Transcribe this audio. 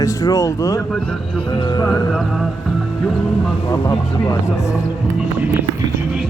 Meşhur oldu. Yapacak çok iş var daha. Yorulmak yok Allah bizi bağışlasın. İşimiz gücümüz.